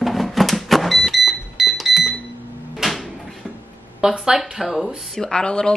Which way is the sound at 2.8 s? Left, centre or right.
Centre.